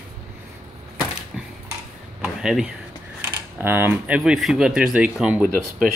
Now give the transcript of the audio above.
They're heavy. Every few batteries they come with a